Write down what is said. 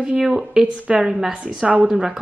You, it's very messy, so I wouldn't recommend.